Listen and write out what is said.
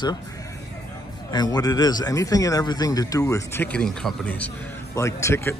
And what it is, anything and everything to do with ticketing companies like Ticket.